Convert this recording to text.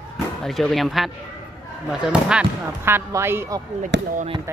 បាទចូលកញ្ញាំផាត់បាទសើមកផាត់ផាត់វាយអុកលិចល្អមែន។